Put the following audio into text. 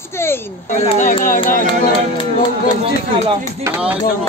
15. No.